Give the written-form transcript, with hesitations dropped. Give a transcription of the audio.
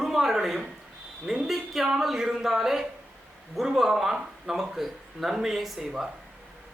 குருமார்களையும் நிந்திக்காமல் இருந்தாலே குரு பகவான் நமக்கு நன்மையை செய்வார்.